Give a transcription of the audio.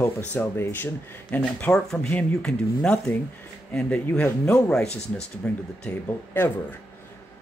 Hope of salvation, and apart from him you can do nothing, and that you have no righteousness to bring to the table ever.